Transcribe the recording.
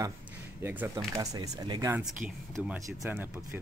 Jak za tą kasę jest elegancki. Tu macie cenę, potwierdzenie.